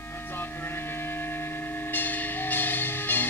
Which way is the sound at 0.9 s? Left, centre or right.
Left.